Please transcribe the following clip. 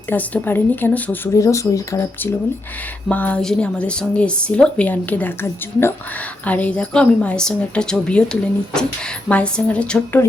আসতে পারেনি, কেন শ্বশুরেরও শরীর খারাপ ছিল বলে মা ওই জন্যই আমাদের সঙ্গে এসেছিলো বেয়ানকে দেখার জন্য। আর এই দেখো আমি মায়ের সঙ্গে একটা ছবিও তুলে নিচ্ছি, মায়ের সঙ্গে একটা ছোট্ট।